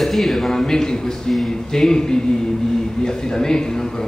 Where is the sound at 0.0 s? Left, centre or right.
Centre.